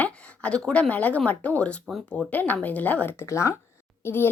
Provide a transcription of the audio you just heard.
அது கூட மிளகு மட்டும் ஒரு ஸ்பூன் போட்டு நம்ம இதில் வறுத்துக்கலாம். இது.